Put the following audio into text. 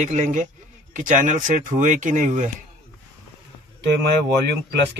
देख लेंगे कि चैनल सेट हुए कि नहीं हुए। तो मैं वॉल्यूम प्लस।